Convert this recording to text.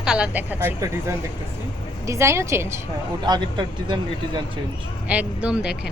Colour দেখাচ্ছি, একটা design দেখতেছি, ডিজাইনও চেঞ্জ। হ্যাঁ, ওটা আগেরটার ডিজাইন, এই ডিজাইন চেঞ্জ। একদম দেখেন।